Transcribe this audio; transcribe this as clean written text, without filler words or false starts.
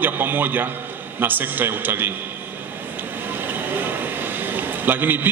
Kwa moja na sekta ya utalii. Lakini